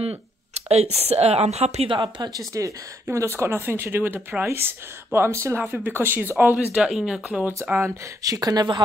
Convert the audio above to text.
I'm happy that I purchased it, even though it's got nothing to do with the price, but I'm still happy because she's always dirtying her clothes and she can never have.